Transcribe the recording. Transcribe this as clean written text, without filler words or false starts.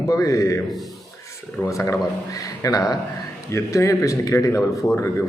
ரொம்பவே ரொம்ப சங்கடமாக இருக்கும். ஏன்னா எத்தனையோ patient creatine level 4 இருக்குது.